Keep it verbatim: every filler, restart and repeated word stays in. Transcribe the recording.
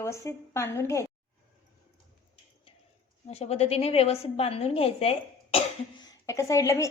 व्यवस्थित बांधून घ्यायचं. अशा पद्धतीने व्यवस्थित बांधून घ्यायचं आहे. एका साईडला मी.